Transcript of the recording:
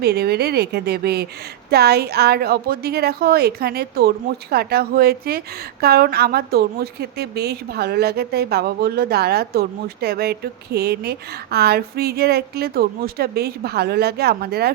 বেড়ে বেড়ে রেখে দেবে। তাই আর অপরদিকে দেখো এখানে তরমুজ কাটা হয়েছে, কারণ আমার তরমুজ খেতে বেশ ভালো লাগে। তাই বাবা বলল দাঁড়া তরমুজটা এবার একটু খেয়ে নে। আর ফ্রিজে রাখলে তরমুজটা বেশ ভালো লাগে, আমাদের আর।